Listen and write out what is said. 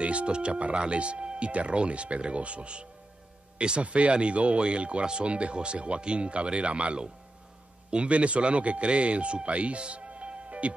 De estos chaparrales y terrones pedregosos. Esa fe anidó en el corazón de José Joaquín Cabrera Malo, un venezolano que cree en su país y